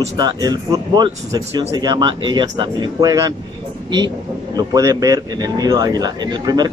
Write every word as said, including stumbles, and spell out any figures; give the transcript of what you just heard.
Gusta el fútbol. Su sección se llama Ellas también juegan y lo pueden ver en el Nido Águila. En el primer